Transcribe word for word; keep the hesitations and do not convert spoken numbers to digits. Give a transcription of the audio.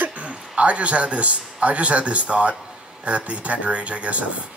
I just had this. I just had this thought at the tender age, I guess, of.